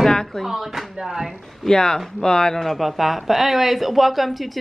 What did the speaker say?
Exactly. Colic and die. Yeah, well, I don't know about that. But anyways, welcome to